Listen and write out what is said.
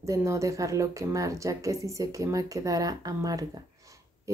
De no dejarlo quemar, ya que si se quema quedará amarga.